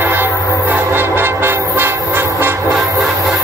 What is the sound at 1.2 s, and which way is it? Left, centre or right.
Train, right.